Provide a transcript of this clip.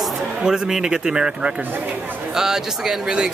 What does it mean to get the American record? Just again, really